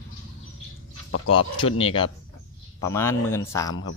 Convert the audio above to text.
ประกอบชุดนี้ก็ประมาณ 13,000 ครับ